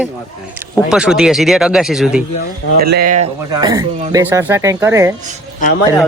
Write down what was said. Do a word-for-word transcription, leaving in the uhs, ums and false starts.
ઉપર સુધી સીધી અગાસી સુધી. એટલે બે સરસા કઈ કરે.